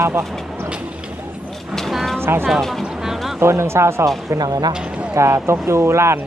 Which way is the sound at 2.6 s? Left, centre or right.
Centre.